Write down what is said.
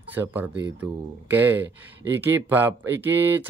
Seperti itu. Oke, iki bab iki.